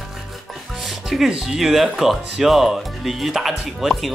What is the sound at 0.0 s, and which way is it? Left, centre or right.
Speech, centre.